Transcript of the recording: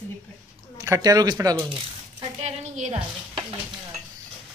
खट्टे आलू किसमें डालूंगे? खट्टे आलू नहीं, ये डाल दो, ये।